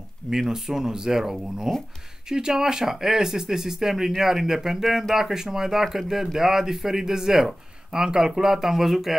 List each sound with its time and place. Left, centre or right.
0.3 s speech: centre